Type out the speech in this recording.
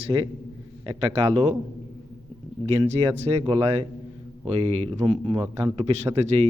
একটা কালো গেঞ্জি আছে, গলায় ওই কানটুপির সাথে যেই।